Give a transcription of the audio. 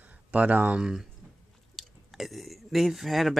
But they've had a